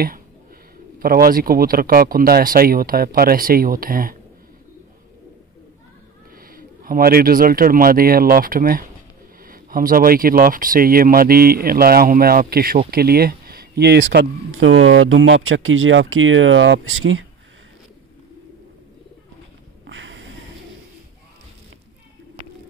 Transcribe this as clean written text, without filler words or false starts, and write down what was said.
परवाज़ी कबूतर का कुंदा ऐसा ही होता है, पर ऐसे ही होते हैं। हमारी रिजल्टेड मादी है लॉफ्ट में, हमज़ा भाई की लॉफ्ट से ये मादी लाया हूँ मैं आपके शौक़ के लिए। ये इसका दुम आप चेक कीजिए, आप इसकी।